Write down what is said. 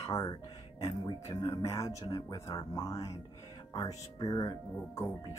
Heart, and we can imagine it with our mind. Our spirit will go